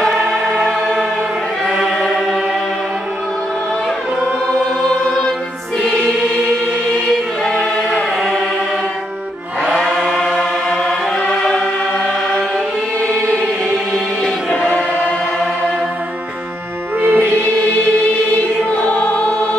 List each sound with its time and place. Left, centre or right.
1.8 s chant: centre
7.4 s choir: centre
9.9 s chant: centre
17.0 s music: right
18.7 s music: left